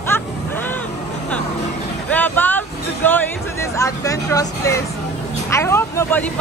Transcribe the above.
We're about to go into this adventurous place. I hope nobody.